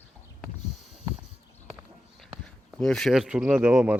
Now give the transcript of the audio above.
Nevşehir turuna devam.